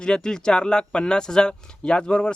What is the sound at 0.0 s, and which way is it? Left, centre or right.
A man's voice, left.